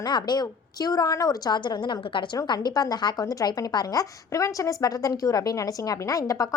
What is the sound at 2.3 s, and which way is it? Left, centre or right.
Speech, left.